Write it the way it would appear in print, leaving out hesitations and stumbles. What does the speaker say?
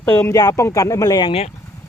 เติมยาป้องกันไอ้แมลงเนี้ย